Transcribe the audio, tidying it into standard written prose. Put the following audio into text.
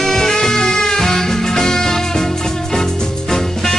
(no speech)